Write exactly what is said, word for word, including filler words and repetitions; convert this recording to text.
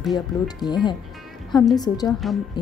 भी अपलोड किए हैं। हमने सोचा हम।